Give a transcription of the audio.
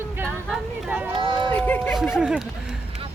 축하합니다.